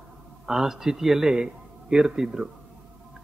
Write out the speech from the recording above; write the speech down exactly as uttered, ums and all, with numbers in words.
ಆ ಸ್ಥಿತಿಯಲ್ಲೇ ಇರ್ತಿದ್ರು.